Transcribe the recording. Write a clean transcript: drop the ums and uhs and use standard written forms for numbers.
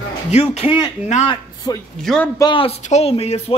You can't not. Your boss told me this.